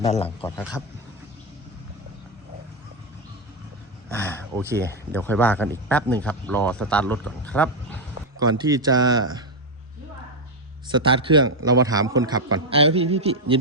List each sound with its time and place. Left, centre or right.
0.0 s a man's voice: centre
0.4 s speech: centre
4.1 s a sound: centre
4.6 s a man's voice: centre
5.1 s speech: centre
8.4 s a man's voice: centre
10.8 s a man's voice: centre